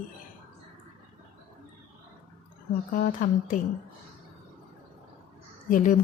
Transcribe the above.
แล้วก็ทำติ่ง อย่าลืม